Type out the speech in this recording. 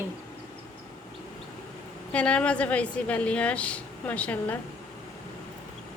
ফেনার মাঝে পাইছি বালিহাঁস, মাশাল্লাহ।